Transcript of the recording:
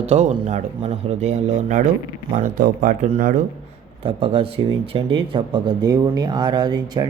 ఉన్నాడు, మన హృదయంలో ఉన్నాడు, మనతో పాటు ఉన్నాడు. తప్పక సేవించండి, తప్పక దేవుణ్ణి ఆరాధించండి.